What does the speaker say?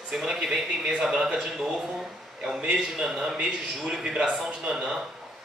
Semana que vem tem mesa branca de novo. É o mês de Nanã, mês de julho, vibração de Nanã.